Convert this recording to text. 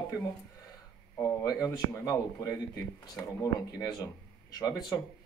Popimo. Ovaj, i onda ćemo je malo uporediti sa Rumunom, Kinezom i Švabicom.